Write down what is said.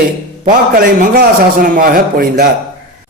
பாக்களை மங்களாசாசனமாக பொழிந்தார்.